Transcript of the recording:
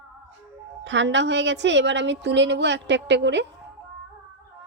ঠান্ডা হয়ে গেছে, এবার আমি তুলে নেব একটা একটা করে।